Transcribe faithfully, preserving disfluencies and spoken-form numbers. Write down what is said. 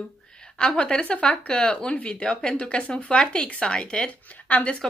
Am hotărât să fac uh, un video pentru că sunt foarte excited. Am descoperit